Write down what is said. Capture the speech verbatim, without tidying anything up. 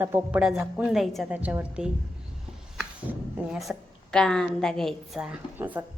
पोपडा झाकून द्यायचा त्याच्यावरती आणि असं कांदा घ्यायचा, असं.